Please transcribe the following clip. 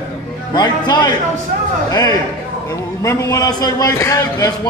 Right tight. Hey, remember when I say right tight? That's why.